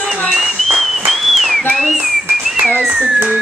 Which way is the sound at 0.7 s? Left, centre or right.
Centre.